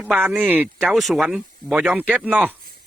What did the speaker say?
บาทนี่เจ้าสวนบ่ยอมเก็บเนาะ